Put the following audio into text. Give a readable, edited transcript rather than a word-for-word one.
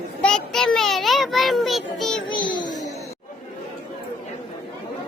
ಬೆಟ್ಟ ಮೇಲೆ ಬಂದ್ಬಿಡ್ತೀವಿ.